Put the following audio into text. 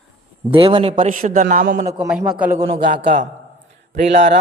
దేవుని పరిశుద్ధ నామమునకు మహిమ కలుగును గాక. ప్రియులారా,